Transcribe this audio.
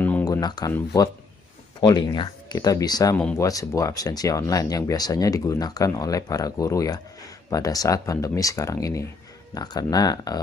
Menggunakan bot polling ya, kita bisa membuat sebuah absensi online yang biasanya digunakan oleh para guru ya pada saat pandemi sekarang ini. Nah, karena